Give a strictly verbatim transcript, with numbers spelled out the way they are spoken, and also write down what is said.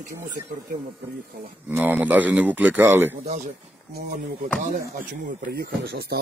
Чомусь оперативно приїхала. Ну, ми навіть не викликали. Ми навіть мова не викликали, а чому ви приїхали, що стало?